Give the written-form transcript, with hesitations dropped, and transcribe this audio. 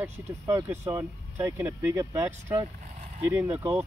Actually to focus on taking a bigger backstroke, hitting the golf.